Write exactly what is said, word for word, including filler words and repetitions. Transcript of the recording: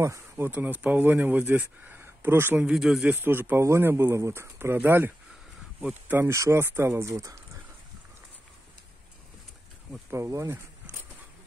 Вот у нас павлония вот здесь. В прошлом видео здесь тоже павлония было, вот продали. Вот там еще осталось, вот. Вот павлония.